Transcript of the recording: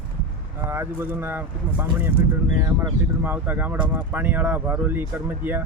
આજુબાજુના ટૂંકમાં બામણિયા ફીડરને અમારા ફીડરમાં આવતા ગામડામાં પાણીયાળા, ભારોલી, કરમદિયા.